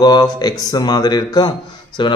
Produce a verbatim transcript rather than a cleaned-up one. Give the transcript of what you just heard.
Of X மாதிரி இருக்கா? So.